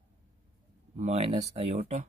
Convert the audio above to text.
minus iota.